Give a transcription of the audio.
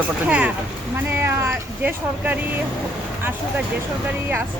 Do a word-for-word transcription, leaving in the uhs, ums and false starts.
হ্যাঁ, মানে আহ, যে সরকারি আসুক আর যে সরকারি আসুক।